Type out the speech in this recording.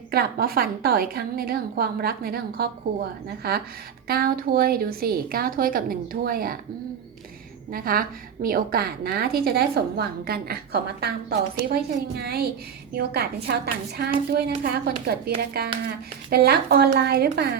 กลับมาฝันต่ออีกครั้งในเรื่องของความรักในเรื่องของครอบครัวนะคะ9ถ้วยดูสิ9ถ้วยกับ1ถ้วยอ่ะ นะคะ มีโอกาสนะที่จะได้สมหวังกันอ่ะขอมาตามต่อซิว่าจะยังไง มีโอกาสเป็นชาวต่างชาติด้วยนะคะ คนเกิดปีระกา เป็นรักออนไลน์หรือเปล่า